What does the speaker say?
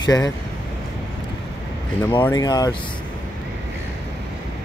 Shahar in the morning hours.